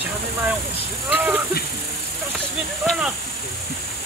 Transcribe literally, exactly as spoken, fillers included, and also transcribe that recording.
Ściany mają uszy. To śmietana!